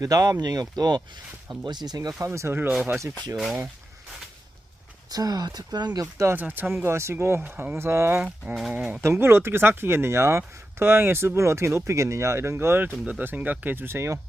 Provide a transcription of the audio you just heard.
그 다음 영역도 한 번씩 생각하면서 흘러가십시오. 자, 특별한 게 없다. 자, 참고하시고 항상 덩굴을 어떻게 삭히겠느냐, 토양의 수분을 어떻게 높이겠느냐, 이런 걸 좀 더 생각해 주세요.